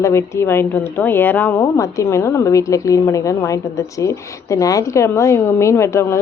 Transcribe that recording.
வெட்டி வாங்கிட்டு வந்துட்டோம். ஏறாவும் மத்தி மீனும் நம்ம வீட்டில் க்ளீன் பண்ணிக்கலாம்னு வாங்கிட்டு வந்துச்சு. இந்த ஞாயிற்றுக்கிழமை தான் இவங்க மீன் வெட்டுறவங்க.